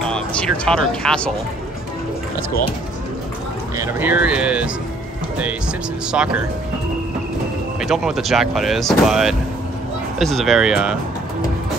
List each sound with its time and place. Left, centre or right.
0.0 s speech: centre
3.7 s speech: centre
7.8 s speech: centre